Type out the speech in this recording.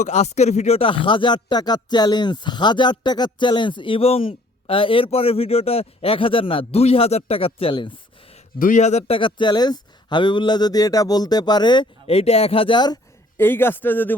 আজকের ভিডিওটা 1000 টাকার চ্যালেঞ্জ, 1000 টাকার চ্যালেঞ্জ। এবং এরপরের ভিডিওটা 1000 না, 2000 টাকার চ্যালেঞ্জ, 2000 টাকার চ্যালেঞ্জ। হাবিবুল্লাহ যদি এটা বলতে পারে এইটা 1000, এই গাছটা যদি